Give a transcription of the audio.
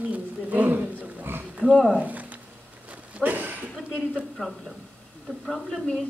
Means the relevance of what we Good. But there is a problem. The problem is